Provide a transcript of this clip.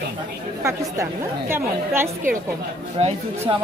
পাকিস্তান না? কেমন প্রাইস, কিরকম? প্রাইস হচ্ছে।